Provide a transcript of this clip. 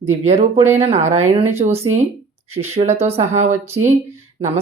దివ్యరూపుడైన నారాయణుని చూసి శిష్యులతో సహా వచ్చి.